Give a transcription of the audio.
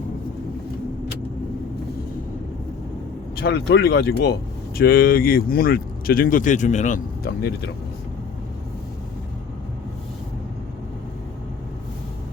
차를 돌려 가지고 저기 문을 저 정도 대주면은 딱 내리더라고.